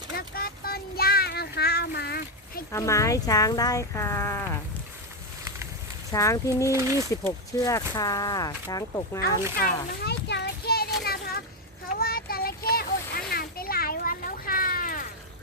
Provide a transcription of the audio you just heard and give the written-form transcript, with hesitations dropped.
แล้วก็ต้นหญ้านะคะเอามาให้กิน เอามาให้ช้างได้ค่ะ ช้างที่นี่ 26 เชือกค่ะ ช้างตกงาน เอาไข่ ค่ะ มาให้จระเข้ด้วยนะเพราะว่าจระเข้อดอาหารไปหลายวันแล้วค่ะ